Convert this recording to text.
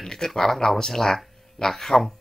Cái kết quả ban đầu nó sẽ là 0.